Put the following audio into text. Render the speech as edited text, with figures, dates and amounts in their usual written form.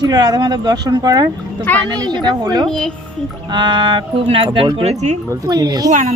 ছিল রাধা মাধব দর্শন করার, তো ফাইনালি সেটা হলো। খুব নাচ গান করেছি, খুব আনন্দ।